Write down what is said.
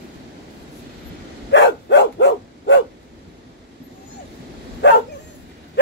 (no speech)